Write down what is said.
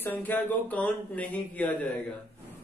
संख्या को काउंट नहीं किया जाएगा।